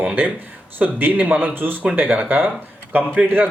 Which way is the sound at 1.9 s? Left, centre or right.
Right.